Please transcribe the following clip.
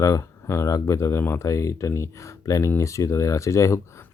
রাখবে তাদের মাথায়, এটা নিয়ে প্ল্যানিং নিশ্চয়ই তাদের আছে। যাই হোক।